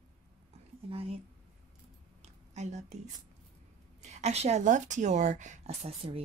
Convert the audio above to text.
And I love these. Actually, I love Dior accessories.